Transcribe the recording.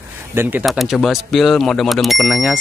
Dan kita akan coba spill model-model mukenahnya.